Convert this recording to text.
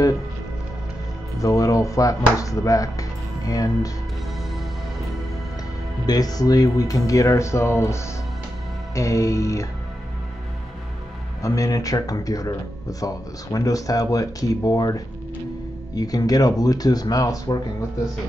The little flap moves to the back, and basically we can get ourselves a miniature computer with all this. Windows tablet, keyboard. You can get a Bluetooth mouse working with this as